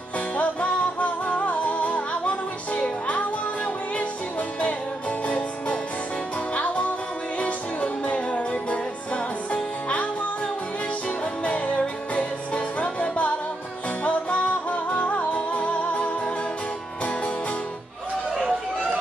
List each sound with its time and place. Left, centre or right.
0.4 s music: left
5.2 s music: left
11.4 s music: left
18.3 s chatter: centre